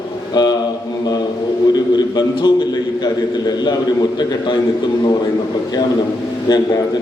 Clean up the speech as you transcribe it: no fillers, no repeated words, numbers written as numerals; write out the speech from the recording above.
ഒരു ബന്ധവുമില്ല ഈ കാര്യത്തിൽ, എല്ലാവരും ഒറ്റക്കെട്ടായി നിൽക്കുമെന്ന് പറയുന്ന പ്രഖ്യാപനം ഞാൻ രാജൻ.